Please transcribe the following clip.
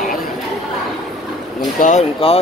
Đừng coi, đừng coi.